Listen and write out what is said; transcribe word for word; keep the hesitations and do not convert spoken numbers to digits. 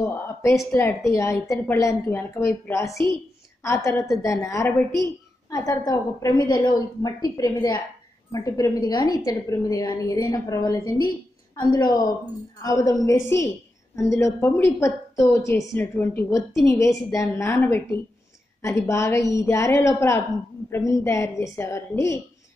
ఆ పేస్ట్ లాంటిది ఆ ఇత్తడి పళ్ళానికి వెనక వైపు రాసి, ఆ తర్వాత దాన్ని ఆరబెట్టి, ఆ తర్వాత ఒక ప్రమిదలో మట్టి ప్రమిద మట్టి ప్రమిద కానీ ఇత్తడి ప్రమిద కానీ ఏదైనా పర్వాలేదండి, అందులో ఆముదం వేసి అందులో పమిడి పత్తితో చేసినటువంటి ఒత్తిని వేసి దాన్ని నానబెట్టి అది బాగా ఇది ఆరే లోపల ప్రమిద తయారు చేసేవారండి.